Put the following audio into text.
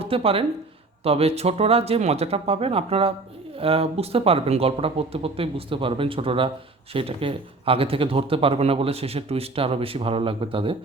পড়তে পারেন, তবে ছোটরা যে মজাটা পাবেন আপনারা বুঝতে পারবেন, গল্পটা পড়তে পড়তেই বুঝতে পারবেন। ছোটরা সেটাকে আগে থেকে ধরতে পারবে না বলে শেষের টুইস্টটা আরও বেশি ভালো লাগবে তাদের।